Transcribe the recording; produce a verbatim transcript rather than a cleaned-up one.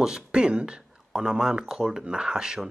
Was pinned on a man called Nahashon.